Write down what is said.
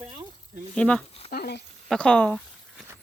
เห็นบ่ ปลาอะไร ปลาคอ